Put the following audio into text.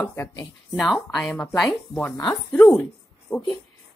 करते हैं। Now I am applying BODMAS rule. Okay.